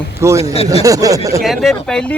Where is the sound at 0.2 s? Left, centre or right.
Centre.